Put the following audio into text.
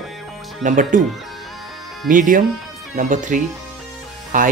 Number 2, medium. Number 3, high.